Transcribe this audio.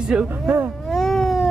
Zo.